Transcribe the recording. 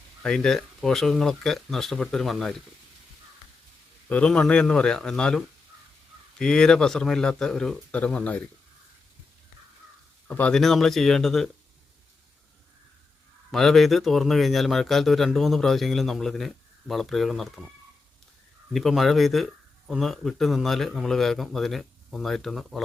അതിന്റെ പോഷകങ്ങളൊക്കെ നഷ്ടപ്പെട്ടൊരു മണ്ണായിരിക്കും. വെറും മണ്ണ് എന്ന് പറയാം, എന്നാലും തീരെ പസർമയില്ലാത്ത ഒരു തരം മണ്ണായിരിക്കും. അപ്പോൾ അതിന് നമ്മൾ ചെയ്യേണ്ടത്, മഴ പെയ്ത് തോർന്നു കഴിഞ്ഞാൽ മഴക്കാലത്ത് ഒരു 2-3 പ്രാവശ്യമെങ്കിലും നമ്മളിതിന് വളപ്രയോഗം നടത്തണം. ഇനിയിപ്പോൾ മഴ പെയ്ത് ഒന്ന് വിട്ട് നിന്നാൽ നമ്മൾ വേഗം അതിന് ഒന്നായിട്ടൊന്ന് വളം.